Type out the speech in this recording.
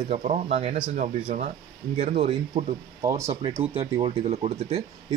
அதுக்கப்புறம் நாங்கள் என்ன செஞ்சோம் அப்படின்னு சொன்னால், இங்கேருந்து ஒரு input power supply 230 volt இதில் கொடுத்துட்டு.